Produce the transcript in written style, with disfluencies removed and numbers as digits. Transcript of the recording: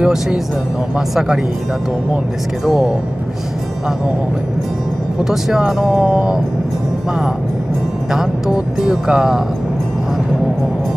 葉シーズンの真っ盛りだと思うんですけど、今年はまあ暖冬っていうか、